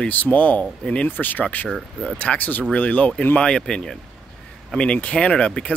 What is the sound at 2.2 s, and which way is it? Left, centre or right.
Speech, left.